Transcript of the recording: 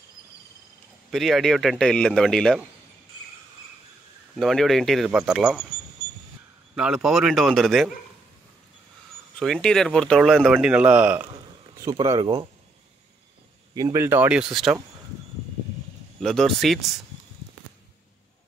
பெரிய அடியோ டென்ட்டே இல்லை இந்த வண்டியில். இந்த வண்டியோட இன்டீரியர் பார்த்துடலாம். 4 பவர் விண்டோ வந்துடுது. ஸோ இன்டீரியர் பொறுத்தளவில் இந்த வண்டி நல்லா சூப்பராக இருக்கும். Inbuilt audio system, leather seats.